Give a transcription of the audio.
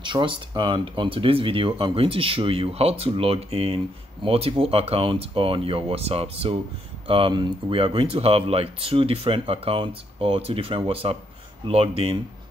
Trust, and on today's video I'm going to show you how to log in multiple accounts on your WhatsApp. So we are going to have like two different accounts or two different WhatsApp logged in.